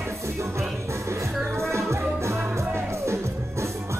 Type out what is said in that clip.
2, 8, turn around, go the other way.